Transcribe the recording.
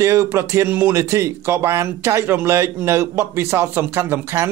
ទាវប្រធានមូលនិធិក៏បានចែករំលែកនៅបទពិសោធន៍សំខាន់ៗ។